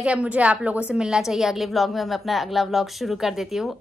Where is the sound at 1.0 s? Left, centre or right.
Centre.